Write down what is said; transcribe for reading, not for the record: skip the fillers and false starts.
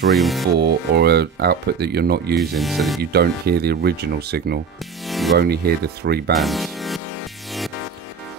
3 and 4, or an output that you're not using, so that you don't hear the original signal. You only hear the three bands.